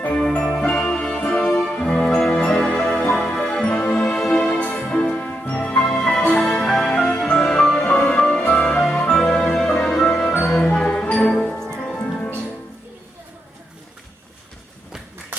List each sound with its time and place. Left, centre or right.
0.1 s jingle bell: centre
0.4 s music: centre
2.0 s music: centre; by 4.8 s left
4.8 s music: centre
5.1 s music: left
5.8 s music: centre